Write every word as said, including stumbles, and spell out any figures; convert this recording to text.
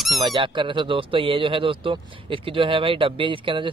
मजाक कर रहे थे दोस्तों। ये जो है दोस्तों इसकी जो है भाई डब्बी है जिसके अंदर।